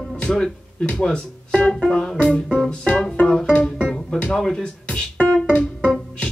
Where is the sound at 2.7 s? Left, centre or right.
Left.